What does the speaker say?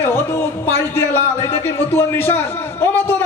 হলুদ, পাশ দিয়ে লাল, এটা কি মতুয়ার নিশান? ও মতুয়া।